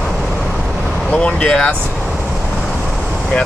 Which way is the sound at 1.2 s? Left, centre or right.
Centre.